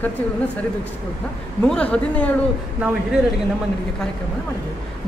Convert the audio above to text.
ಖರ್ಚುಗಳನ್ನು ಸರಿದೂಗಿಸಿಕೊಳ್ತಾ 117 ನಾವು ಹಿರಿಯರಿಗೆ ನಮ್ಮ ನಡಿಗೆ ಕಾರ್ಯಕ್ರಮವನ್ನು ಮಾಡಿದ್ದೇವೆ.